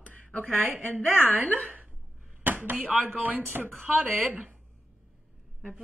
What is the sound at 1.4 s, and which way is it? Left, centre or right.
Speech, left.